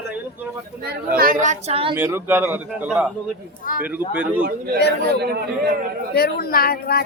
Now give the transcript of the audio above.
మెరుగు కాదు అది తెల్లరా. పెరుగు పెరుగు. పెరుగు నాగరాజ్.